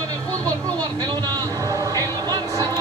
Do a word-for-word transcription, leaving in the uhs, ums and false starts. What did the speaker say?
En el Fútbol Club Barcelona, el Barça.